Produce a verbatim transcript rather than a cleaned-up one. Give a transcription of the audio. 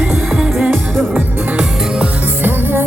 알았고.